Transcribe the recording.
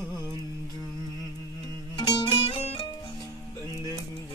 Ben de.